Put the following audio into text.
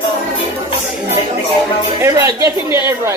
Everett, get in there, Everett.